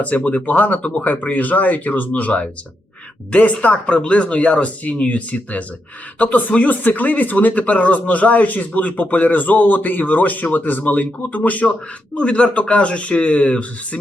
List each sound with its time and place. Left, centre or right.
0.3 s speech: left